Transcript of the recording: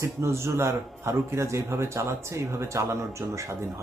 আসিফ নজরুল আর ফারুকীরা যেভাবে চালাচ্ছে এইভাবে চালানোর জন্য স্বাধীন।